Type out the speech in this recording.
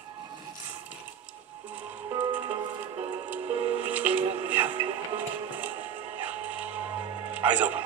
Yeah. Yeah. Eyes open.